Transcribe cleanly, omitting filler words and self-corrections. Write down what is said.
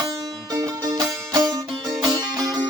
(no speech)